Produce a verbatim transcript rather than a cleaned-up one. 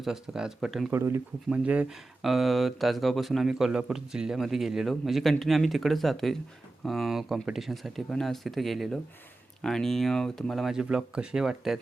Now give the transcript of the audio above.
असतं का? आज पट्टणकोडोली खूप म्हणजे तासगावपासून आम्ही कोल्हापूर जिल्ह्यामध्ये गेलेलो, म्हणजे कंटिन्यू आम्ही तिकडंच जातो आहे कॉम्पिटिशनसाठी, पण आज तिथं गेलेलो. आणि तुम्हाला माझे ब्लॉग कसे वाटत आहेत?